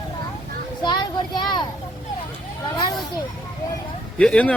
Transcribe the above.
Sir కొడితే ఏంది?